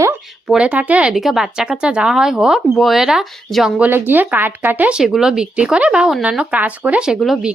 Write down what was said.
পড়ে থাকে। এদিকে বাচ্চা কাচ্চা যা হয় হোক, বউয়েরা জঙ্গলে গিয়ে কাঠ কাটে, সেগুলো বিক্রি করে বা অন্যান্য কাজ করে সেগুলো।